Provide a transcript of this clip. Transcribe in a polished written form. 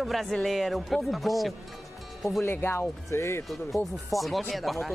Brasileiro, um povo bom, povo legal, Sim, tudo povo forte.